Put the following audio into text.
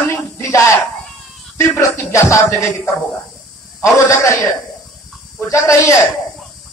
Dzire, तीव्र प्यासा जगेगी तब होगा। और वो जग रही है, वो जग रही है।